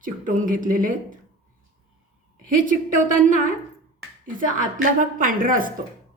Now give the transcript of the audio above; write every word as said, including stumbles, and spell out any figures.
चिकटवून घेतलेले आहेत. हे चिकटवताना याचा आतला भाग पांढरा असतो.